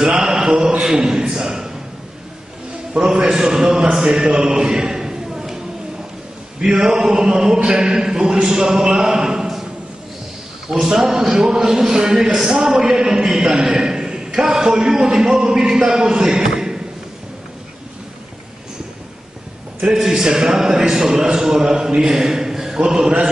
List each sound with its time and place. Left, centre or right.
0.2 s a sound: right
3.2 s a man's voice: right
6.6 s a man's voice: right
10.8 s a man's voice: right
20.0 s a man's voice: centre
22.2 s a sound: centre
22.8 s a man's voice: right